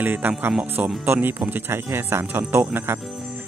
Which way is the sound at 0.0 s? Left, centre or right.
Right.